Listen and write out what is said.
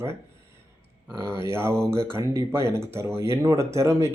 அவங்க கண்டிப்பாக எனக்கு தருவாங்க. என்னோடய திறமைக்கு.